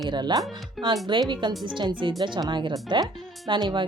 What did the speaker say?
ಇರಲ್ಲ. Gravy consistency ಇದ್ದರೆ ಚೆನ್ನಾಗಿರುತ್ತೆ. ನಾನಿವಾಗ.